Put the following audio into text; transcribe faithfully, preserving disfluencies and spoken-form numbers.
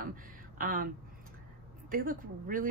Um, they look really